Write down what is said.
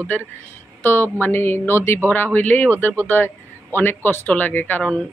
ওদের তো মানে নদী ভরা হইলেই ওদের বোধহয় অনেক কষ্ট লাগে, কারণ।